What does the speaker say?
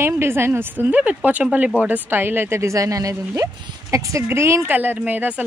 Same design వస్తుంది with Pochampally border style అయితే design అనేది ఉంది. Next green colour మీద అసలు.